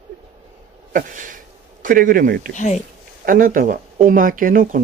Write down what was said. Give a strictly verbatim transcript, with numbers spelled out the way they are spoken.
あ、くれぐれも言ってください。はい。あなたはおまけのこの。